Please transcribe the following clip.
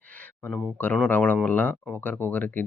మనము కరోనా రావడం వల్ల ఒకరికొకరికి.